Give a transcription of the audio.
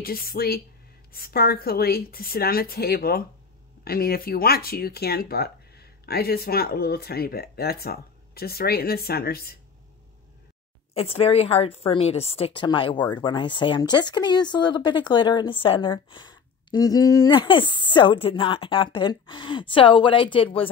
Outrageously sparkly to sit on a table. I mean, if you want to, you can, but I just want a little tiny bit. That's all. Just right in the centers. It's very hard for me to stick to my word when I say I'm just going to use a little bit of glitter in the center. So did not happen. So what I did was